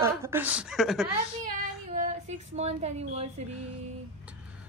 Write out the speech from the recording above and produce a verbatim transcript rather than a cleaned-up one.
Happy anniversary, six month anniversary.